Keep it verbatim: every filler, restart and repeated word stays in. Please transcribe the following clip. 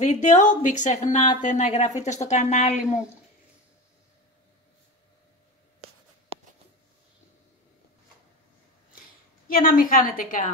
Βίντεο. Μην ξεχνάτε να εγγραφείτε στο κανάλι μου για να μην χάνετε καμία.